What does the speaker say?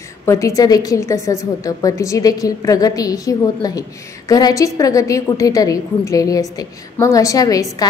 पतीचं देखील तसंच होतं, पतीची देखील प्रगती ही होत नाही, घराचीच प्रगती कुठेतरी खुंटलेली असते. मग अशा वेळेस काय